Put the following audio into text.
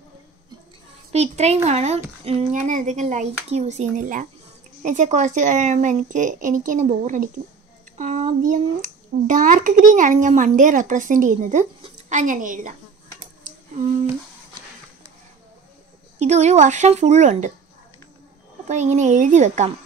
അപ്പോൾ ഇത്രയുമാണ്. ഞാൻ അധികം ലൈറ്റ് യൂസ് ചെയ്യുന്നില്ല, എന്നുവെച്ചാൽ കുറച്ച് കഴിയുമ്പോൾ എനിക്ക് തന്നെ ബോറടിക്കും. ആദ്യം ഡാർക്ക് ഗ്രീനാണ് ഞാൻ മൺഡേ റെപ്രസെൻറ്റ് ചെയ്യുന്നത്. അത് ഞാൻ എഴുതാം. ഇതൊരു വർഷം ഫുള്ളുണ്ട്. അപ്പോൾ ഇങ്ങനെ എഴുതി വെക്കാം.